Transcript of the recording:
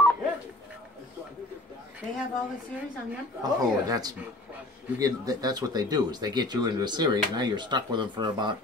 Yeah. They have all the series on Netflix. Oh, that's you get. That's what they do, is they get you into a series. Now you're stuck with them for about.